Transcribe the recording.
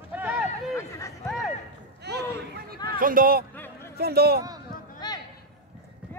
Son dos, son dos.